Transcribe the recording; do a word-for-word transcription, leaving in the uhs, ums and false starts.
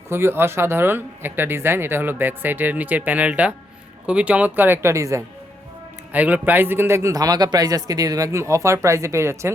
খুবই অসাধারণ একটা ডিজাইন। এটা হলো ব্যাক সাইডের নিচের প্যানেলটা, খুবই চমৎকার একটা ডিজাইন। আর এগুলোর প্রাইস কিন্তু একদম ধামাকা প্রাইস আজকে দিয়ে দেবো, একদম অফার প্রাইসে পেয়ে যাচ্ছেন।